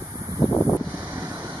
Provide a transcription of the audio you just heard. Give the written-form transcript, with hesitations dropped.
(no speech)